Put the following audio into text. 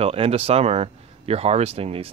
Till end of summer, you're harvesting these.